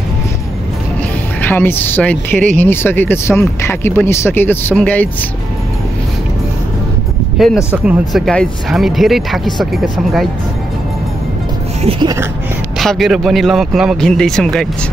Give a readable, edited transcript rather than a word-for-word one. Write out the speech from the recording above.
हामी चाहिँ धेरै हिँडिसकेका छौँ, थाकी पनि सकेका छौँ गाइज। हेर्न सक्नुहुन्छ गाइज, हामी धेरै थाकिसकेका छौँ गाइज। थाकेर पनि लमक लमक हिँड्दैछौँ गाइज।